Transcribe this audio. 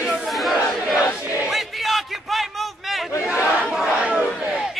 With the Occupy movement! With the Occupy movement!